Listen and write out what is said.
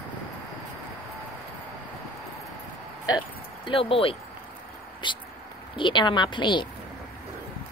Little boy. Psst, get out of my plant.